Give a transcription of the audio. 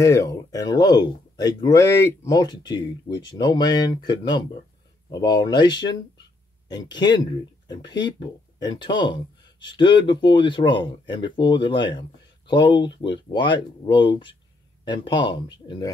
Beheld, and lo, a great multitude which no man could number, of all nations and kindred and people and tongue, stood before the throne and before the Lamb, clothed with white robes and palms in their